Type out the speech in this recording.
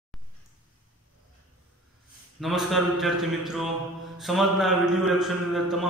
નમસ્કાર વિદ્યાર્થી મિત્રો, સમાજના વિડીયો લેક્ચરની અંદર તમામ.